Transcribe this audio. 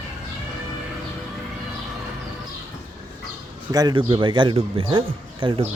গাড়ি ঢুকবে ভাই, গাড়ি ঢুকবে, হ্যাঁ গাড়ি ঢুকবে।